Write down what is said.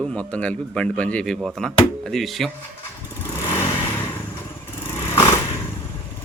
మొత్తం కలిపి బండి పని చేయిపోతున్నా. అది విషయం.